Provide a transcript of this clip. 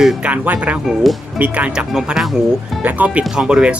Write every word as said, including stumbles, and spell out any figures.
คือการไหว้พระราหู มีการจับนมพระราหู และก็ปิดทองบริเวณ